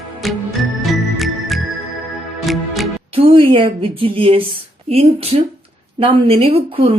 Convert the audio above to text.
தூய விஜிலியஸ். இன்று நாம் நினைவு கூறும்.